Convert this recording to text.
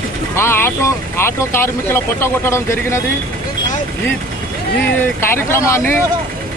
మా ఆటో కార్మికుల పొట్టగొట్టడం జరిగినది. ఈ కార్యక్రమాన్ని.